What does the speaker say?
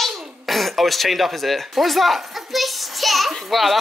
Oh, it's chained up, is it? What is that? A pushchair. Wow,